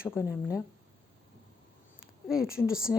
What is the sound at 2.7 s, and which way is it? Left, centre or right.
Speech, centre.